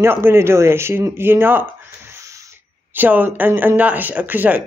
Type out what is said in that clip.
Not going to do this. You're not. So, and that's because